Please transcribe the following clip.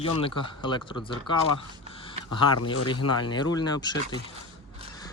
Підйомника, електродзеркала, гарний оригінальний руль не обшитий.